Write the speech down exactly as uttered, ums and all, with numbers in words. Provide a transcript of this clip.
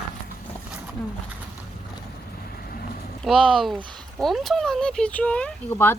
응. 와우, 엄청나네 비주얼. 이거 맛.